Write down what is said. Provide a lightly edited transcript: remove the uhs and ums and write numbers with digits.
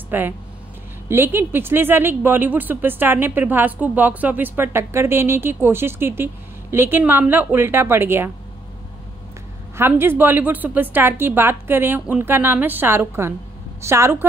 है। लेकिन पिछले साल एक बॉलीवुड सुपरस्टार ने प्रभास को बॉक्स ऑफिस पर टक्कर देने की कोशिश की थी, लेकिन मामला उल्टा पड़ गया। हम जिस बॉलीवुड सुपरस्टार की बात करें उनका नाम है शाहरुख खान। शाहरुख।